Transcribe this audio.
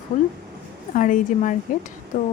ফুল। আর এই যে মার্কেট, তো।